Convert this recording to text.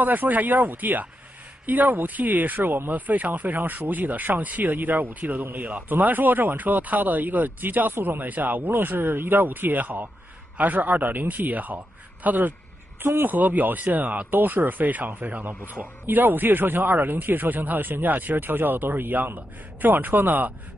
再说一下 1.5T 啊，1.5T 是我们非常非常熟悉的上汽的 1.5T 的动力了。总的来说，这款车它的一个急加速状态下，无论是 1.5T 也好，还是 2.0T 也好，它的综合表现啊都是非常非常的不错。1.5T 的车型、2.0T 的车型，它的悬架其实调教的都是一样的。这款车呢，